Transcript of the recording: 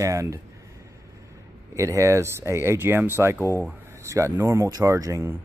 And it has a AGM cycle. It's got normal charging.